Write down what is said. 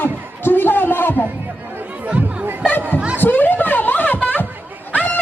চুরি করা মহাপাপ। চুরি করা মহাপাপ।